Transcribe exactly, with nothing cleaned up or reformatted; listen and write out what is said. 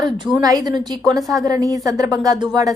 June ఐదు నుంచి కొనసాగరని ఈ సందర్భంగా దువ్వాడ.